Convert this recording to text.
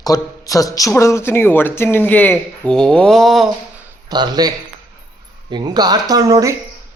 ಸಚ್ಚು ಬಿಡ್ತೀನಿ, ಹೊಡ್ತೀನಿ ನಿನಗೆ. ಓ ತರಲೆ, ಹೆಂಗೆ ಆಡ್ತಾಳೆ ನೋಡಿ.